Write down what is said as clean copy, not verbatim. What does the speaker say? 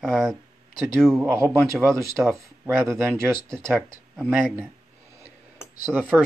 to do a whole bunch of other stuff rather than just detect a magnet. So the first